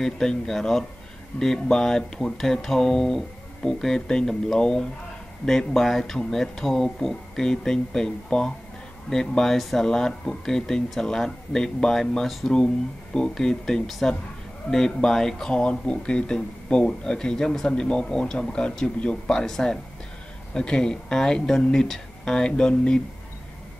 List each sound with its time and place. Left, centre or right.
0.0 s speech: centre